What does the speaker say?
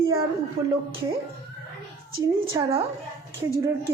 ইয়ার উপলক্ষে চিনি ছাড়া খেজুরের।